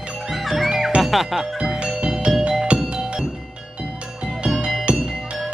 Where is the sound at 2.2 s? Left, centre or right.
Centre.